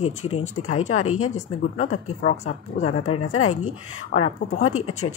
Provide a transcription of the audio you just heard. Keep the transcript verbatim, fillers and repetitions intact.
अच्छी रेंज दिखाई जा रही है, जिसमें घुटनों तक की फ़्रॉक्स आपको ज़्यादातर नज़र आएंगी और आपको बहुत ही अच्छे अच्छे।